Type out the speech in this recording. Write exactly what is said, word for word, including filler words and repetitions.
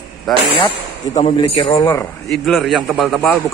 Dan ingat, kita memiliki roller idler yang tebal-tebal.